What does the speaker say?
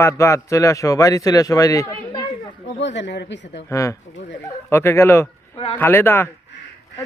বাদ বাদ, চলে আসো বাইরে, চলে আসো বাইরে। ও বোঝে না, ওর পিছে দাও। হ্যাঁ, ওকে গেল খালেদা।